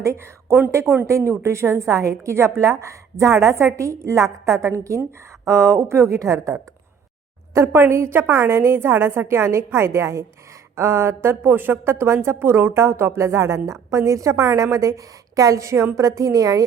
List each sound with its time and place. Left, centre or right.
0.0 s a woman's voice: right
7.5 s a woman's voice: right